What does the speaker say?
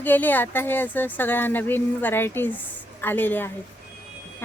गेले, आता हे असं सगळ्या नवीन व्हरायटीज आलेल्या आहेत.